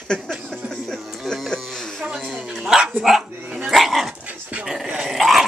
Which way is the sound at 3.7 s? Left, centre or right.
Centre.